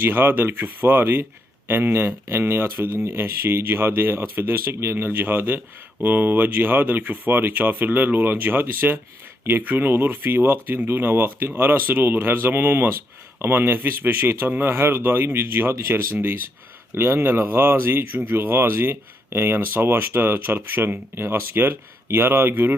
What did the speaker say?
Cihadel küffari enne atfedin cihade atfedersek liennel cihade ve cihadel küffari kafirlerle olan cihad ise yekûnü olur fi vaktin dune vaktin, ara sıra olur, her zaman olmaz. Ama nefis ve şeytanla her daim bir cihad içerisindeyiz. Liennel gazi, çünkü gazi yani savaşta çarpışan asker yara görür.